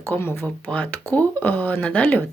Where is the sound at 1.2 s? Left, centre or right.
Left.